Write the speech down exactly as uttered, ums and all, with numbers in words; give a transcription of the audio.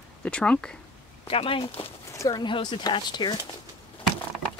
the trunk. Got my garden hose attached here.